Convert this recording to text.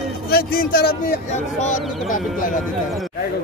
नहीं, 3-4 आदमी, 100 आदमी को ट्रैफिक लगा देता है।